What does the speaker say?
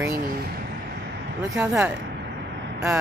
Rainy. Look how that.